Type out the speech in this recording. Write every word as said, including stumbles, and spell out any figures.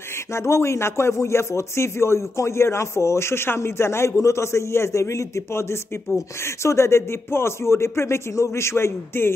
Now the one way you not even hear for T V or you can't hear am for social media, now you go notice say yes, they really deport these people. So that they deport you, they pray make you no reach where you dey.